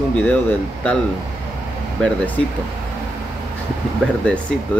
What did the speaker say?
Un video del tal Verdecito. Verdecito.